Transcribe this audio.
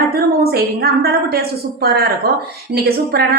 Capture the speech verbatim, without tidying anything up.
திரும்பவும் செய்வீங்க. அந்த அளவுக்கு டேஸ்ட் சூப்பராக இருக்கும். இன்றைக்கி சூப்பரான.